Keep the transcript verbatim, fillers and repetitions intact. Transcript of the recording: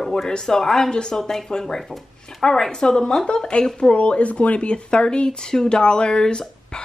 Orders. So I am just so thankful and grateful. All right, so the month of April is going to be thirty-two dollars.